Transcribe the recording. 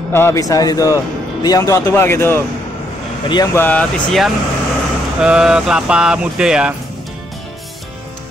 Bisa gitu. Itu yang tua-tua gitu. Jadi yang buat isian kelapa muda ya.